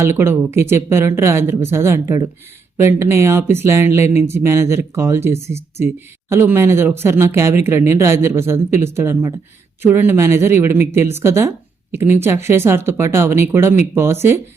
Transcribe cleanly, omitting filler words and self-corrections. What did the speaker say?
వాళ్ళు కూడా ఓకే చెప్పారంటే రాజేంద్ర ప్రసాద్ అంటాడు. వెంటనే office land line నుంచి మేనేజర్కి కాల్ చేసి, హలో మేనేజర్, ఒకసారి నా క్యాబిన్కి రండి అని రాజేంద్ర ప్రసాద్ని పిలుస్తాడు అనమాట. చూడండి మేనేజర్, ఈవిడ మీకు తెలుసు కదా, ఇక నుంచి అక్షయ్ సార్తో పాటు అవని కూడా మీకు బాసే.